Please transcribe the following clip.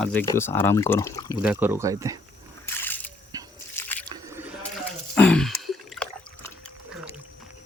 आज एक दिवस आराम करू, उद्या करू काय ते.